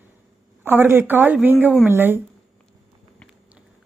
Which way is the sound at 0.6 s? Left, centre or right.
Right.